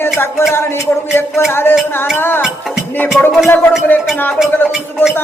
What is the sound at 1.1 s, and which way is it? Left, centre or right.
Music, left.